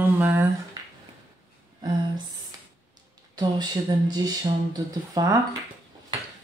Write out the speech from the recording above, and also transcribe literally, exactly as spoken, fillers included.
Numer sto siedemdziesiąt dwa.